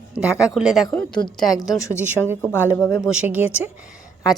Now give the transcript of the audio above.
ঢাকা খুলে দেখো দুধটা একদম সুজির সঙ্গে খুব ভালোভাবে বসে গিয়েছে। আর